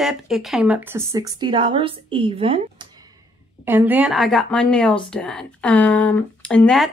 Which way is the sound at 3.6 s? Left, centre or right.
Centre.